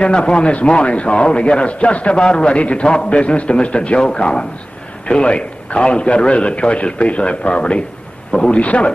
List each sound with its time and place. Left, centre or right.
0.0 s a man's voice: left